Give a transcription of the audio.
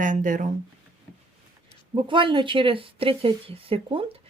Блендером. Буквально через 30 секунд.